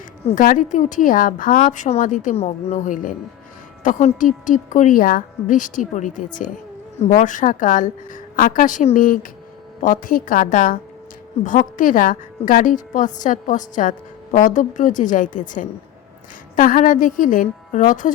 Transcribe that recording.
গাড়িতে উঠিয়া ভাব সমাধিতে মগ্ন হইলেন। তখন টিপ টিপ করিয়া বৃষ্টি পড়িতেছে। বর্ষাকাল, আকাশে মেঘ, পথে কাদা। ভক্তেরা গাড়ির পশ্চাৎ পশ্চাৎ পদব্রজে যাইতেছেন। তাহারা দেখিলেন রথ।